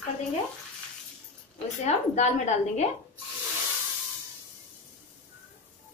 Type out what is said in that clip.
कर देंगे, इसे हम दाल में डाल देंगे।